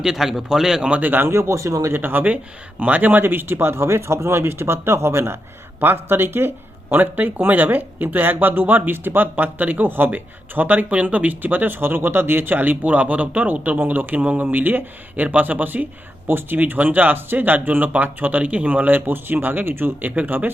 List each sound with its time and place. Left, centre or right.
0.0 s speech: centre
0.9 s speech: right
1.9 s speech: right